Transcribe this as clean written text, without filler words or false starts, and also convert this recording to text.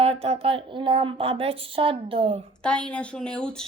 টাকার ইনাম পাবে সদ্য। তাই না শুনে।